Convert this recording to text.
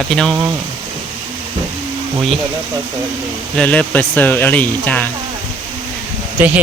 พี่น้อง อุ้ย เลอเลอเปอร์เซอร์อีหลี เลอเลอเปอร์เซอร์อีหลีจ้า จะเห็